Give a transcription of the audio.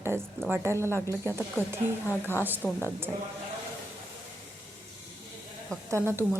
वाटायला लागलं की आता कधी हा घास तोंडात जाईल. बघताना तुम्हाला.